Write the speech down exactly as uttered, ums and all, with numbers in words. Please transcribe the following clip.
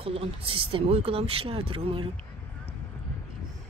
Kolon sistemi uygulamışlardır umarım.